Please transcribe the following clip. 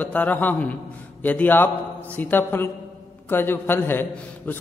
बता रहा हूँ। यदि आप सीताफल का जो फल है।